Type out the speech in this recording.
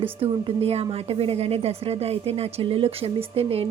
ఏడుస్తూ ఉంటుంది. ఆ మాట వినగానే దశరథ అయితే నా చెల్లెలు క్షమిస్తే నేను.